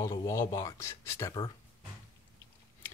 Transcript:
A Wallbox stepper.